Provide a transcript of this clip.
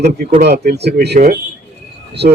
అందరికీ కూడా తెలిసిన విషయమే. సో.